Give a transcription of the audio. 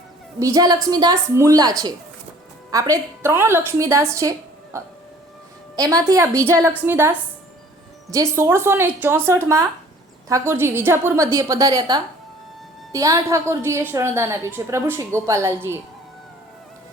બીજા લક્ષ્મીદાસ મુલ્લા છે. આપણે ત્રણ લક્ષ્મીદાસ છે, એમાંથી આ બીજા લક્ષ્મીદાસ જે 1664માં ઠાકોરજી વિજાપુર મધ્યે પધાર્યા હતા, ત્યાં ઠાકોરજીએ શરણદાન આપ્યું છે પ્રભુ શ્રી ગોપાલલાલજીએ.